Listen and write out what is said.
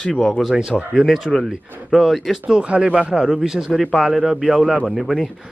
भएको चाहिँ छ यो नेचुरल्ली। र यस्तो खाले बाख्राहरू विशेष गरी पालेर बिहाउला भन्ने पनि।